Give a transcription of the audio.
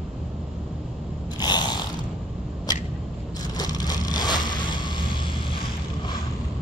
(no speech)